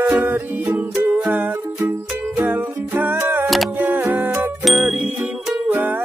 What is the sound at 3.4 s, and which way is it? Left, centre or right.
Music, centre.